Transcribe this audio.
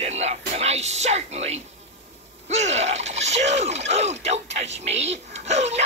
Enough, and I certainly... Ugh, shoo! Oh, don't touch me! Who